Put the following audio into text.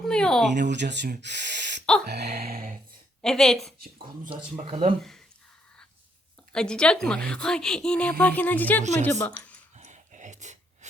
Korkmuyor. İğne vuracağız şimdi. Ah. Evet. Evet. Şimdi kolunuzu açın bakalım. Acıyacak mı? Ay, iğne yaparken acıyacak mı vuracağız. acaba? Evet.